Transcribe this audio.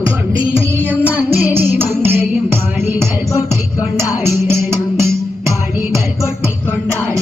കൊണ്ടിനിയും Nangeli മങ്കയും പാണികൾ കൊട്ടിക്കൊണ്ടാടിടണം, പാണികൾ കൊട്ടിക്കൊണ്ടാടി.